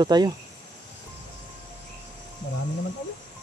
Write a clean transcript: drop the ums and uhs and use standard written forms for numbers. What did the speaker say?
Tayo. Marami naman tayo.